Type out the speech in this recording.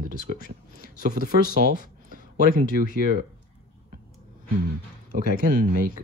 The description. So for the first solve, what I can do here, okay, I can make